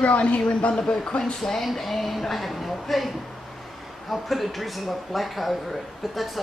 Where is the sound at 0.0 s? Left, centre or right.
Left; by 1.7 s centre.